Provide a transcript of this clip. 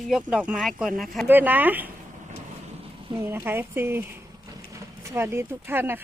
ยกดอกไม้ก่อนนะคะ ด้วยนะ นี่นะคะ FC สวัสดีทุกท่านนะคะ